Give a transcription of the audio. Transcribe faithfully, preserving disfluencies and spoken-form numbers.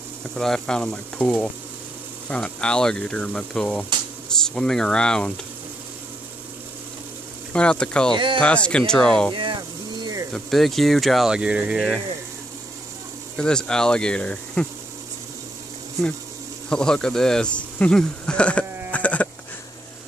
Look what I found in my pool. I found an alligator in my pool, swimming around. Might have to call yeah, pest control. Yeah, yeah, I'm here. The big, huge alligator here. Here. Look at this alligator. Look at this.